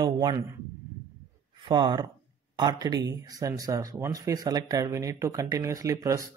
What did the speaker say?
1 for RTD sensors. Once we selected, we need to continuously press.